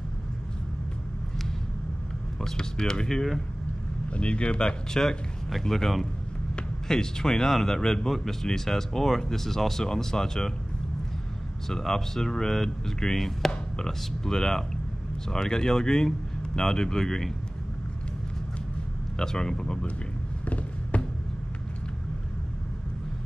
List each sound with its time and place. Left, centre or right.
2.4 s a man's voice: centre
4.1 s a man's voice: left
11.7 s a man's voice: centre
19.1 s a man's voice: centre
20.4 s a sound: left